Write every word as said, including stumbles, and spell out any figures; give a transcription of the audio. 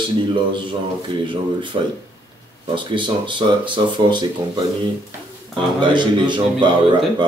Laws, genre que les gens veulent fight. Parce que ça, ça, ça force les compagnies à Ah, d'autres engager les gens par, minorités. Par.